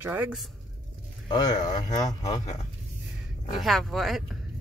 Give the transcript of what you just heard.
Drugs? Oh, yeah, okay. You have what?